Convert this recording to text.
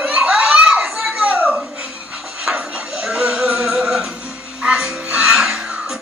Make a circle.